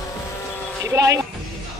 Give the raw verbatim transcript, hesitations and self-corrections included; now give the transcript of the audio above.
İbrahim.